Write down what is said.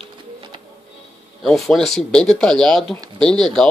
É um fone assim bem detalhado, bem legal.